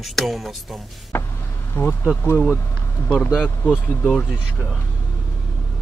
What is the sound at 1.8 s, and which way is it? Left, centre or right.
Speech, left.